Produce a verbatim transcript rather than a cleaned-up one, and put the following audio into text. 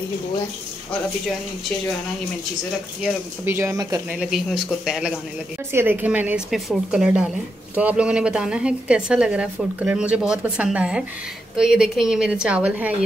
ये वो है। और अभी जो है नीचे जो है ना ये मैंने चीज़ें रख दी है और अभी जो है मैं करने लगी हूँ इसको तय लगाने लगी। बस ये देखें मैंने इसमें फूड कलर डाला है, तो आप लोगों ने बताना है कि कैसा लग रहा है फूड कलर, मुझे बहुत पसंद आया है। तो ये देखें ये मेरे चावल हैं, ये।